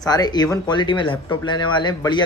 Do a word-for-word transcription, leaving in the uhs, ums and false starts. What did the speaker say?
सारे ए one quality में laptop लेने वाले हैं, बढ़िया।